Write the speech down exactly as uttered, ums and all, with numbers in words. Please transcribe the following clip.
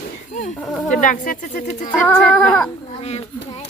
จนดังเซ็ตเซ็ตเซ็ตเซ็ตเซ็ตเซ็ตเนาะ